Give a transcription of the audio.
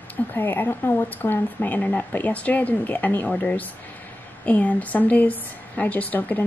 Okay, I don't know what's going on with my internet, but yesterday I didn't get any orders, and some days I just don't get any.